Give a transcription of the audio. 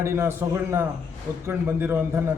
ನಾಡಿನ ಸೊಗಡನ್ನ ಹೊತ್ಕೊಂಡು ಬಂದಿರುವಂಥ.